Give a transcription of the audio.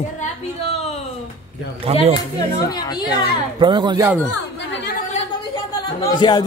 ¡Qué rápido! Cambió. Ya reaccionó mi amiga. Problema con el diablo. Sí, al